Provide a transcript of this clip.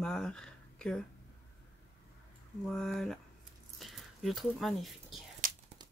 Marque. Voilà. Je trouve magnifique.